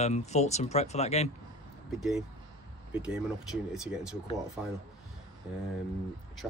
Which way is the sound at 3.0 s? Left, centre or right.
Centre.